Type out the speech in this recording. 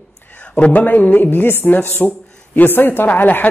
ربما إن إبليس نفسه يسيطر على حد.